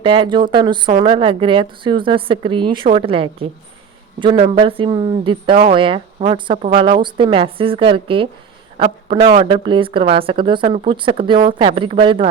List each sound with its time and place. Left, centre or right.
0.0 s speech: right